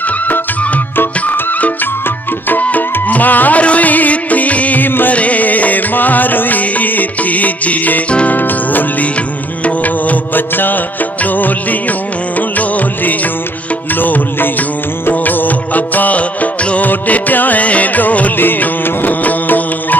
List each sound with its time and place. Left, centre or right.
2.5 s music: left
5.1 s music: left
9.8 s music: left
12.4 s music: left